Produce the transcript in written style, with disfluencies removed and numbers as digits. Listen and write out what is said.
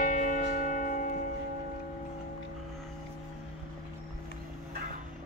(no speech)